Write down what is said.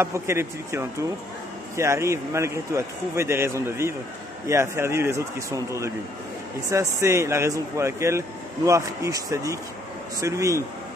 Apocalyptique qui l'entoure, qui arrive malgré tout à trouver des raisons de vivre et à faire vivre les autres qui sont autour de lui. Et ça, c'est la raison pour laquelle Noach Ish Tzadik, celui